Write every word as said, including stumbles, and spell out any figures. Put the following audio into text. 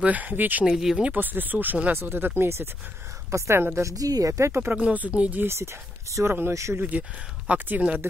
Вечные ливни после суши у нас вот этот месяц постоянно дожди, и опять по прогнозу дней десять. Все равно еще люди активно отдыхают.